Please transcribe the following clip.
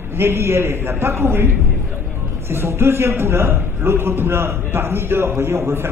Nelly, elle n'a pas couru. C'est son deuxième poulain. L'autre poulain par Nidor, vous voyez, on veut faire.